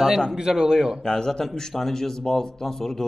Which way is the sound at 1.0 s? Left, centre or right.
Left.